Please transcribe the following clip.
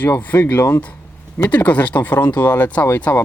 O wygląd, nie tylko zresztą frontu, ale cała.